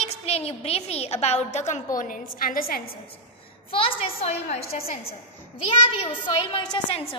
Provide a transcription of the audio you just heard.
Explain you briefly about the components and the sensors. First is soil moisture sensor. We have used soil moisture sensor.